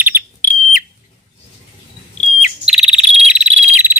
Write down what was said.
(no speech)